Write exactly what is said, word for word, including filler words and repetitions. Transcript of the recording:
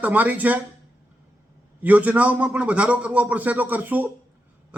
તમારી છે. યોજનાઓમાં પણ વધારો કરવો પડશે તો કરશું.